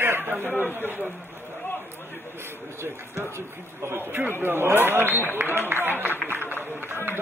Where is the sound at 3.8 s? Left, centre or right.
Right.